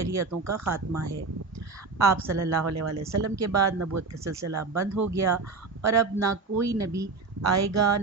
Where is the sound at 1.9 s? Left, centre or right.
Right.